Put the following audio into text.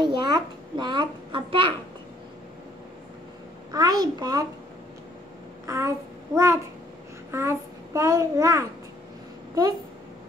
Yet made a bed. I bed as wet as daylight. This.